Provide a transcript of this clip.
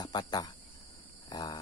Patah.